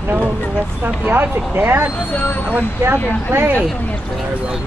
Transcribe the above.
No, that's not the object, Dad. I want to get out there and play.